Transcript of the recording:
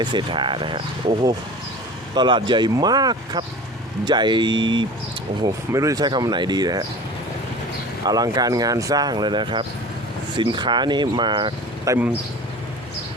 เศรษฐานะฮะโอ้โห ตลาดใหญ่มากครับ ใหญ่ โอ้โหไม่รู้จะใช้คำไหนดีนะฮะ อลังการงานสร้างเลยนะครับ สินค้านี้มาเต็ม